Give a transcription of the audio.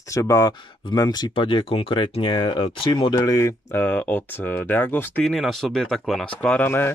Třeba v mém případě konkrétně tři modely od DeAgostini na sobě takhle naskládané.